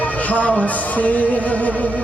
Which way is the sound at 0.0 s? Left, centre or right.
Left.